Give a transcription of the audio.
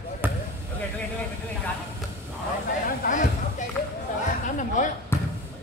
8 năm khối.